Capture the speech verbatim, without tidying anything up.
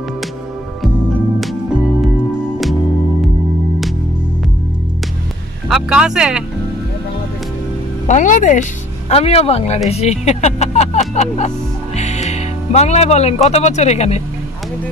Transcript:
आप कहाँ से हैं? বাংলাদেশ। আমিও বাংলাদেশি। বাংলায় বলেন, কত বছর এখানে? আমি।